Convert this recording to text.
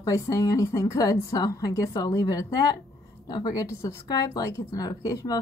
By saying anything good, so I guess I'll leave it at that. Don't forget to subscribe, like, hit the notification bell.